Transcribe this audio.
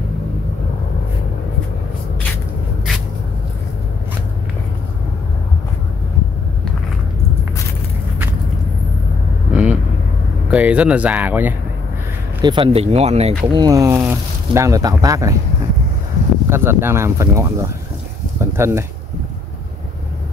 Cây rất là già coi nhé. Cái phần đỉnh ngọn này cũng đang được tạo tác này. Cắt giật đang làm phần ngọn rồi, phần thân này.